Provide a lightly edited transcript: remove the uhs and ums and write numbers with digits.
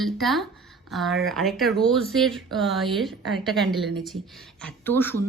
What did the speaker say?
আর আরেকটা রোজের এর আরেকটা ক্যান্ডেল এনেছি, এত সুন্দর।